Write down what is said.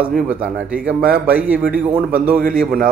लाजमी बताना, ठीक है। मैं भाई ये वीडियो उन बंदों के लिए बना।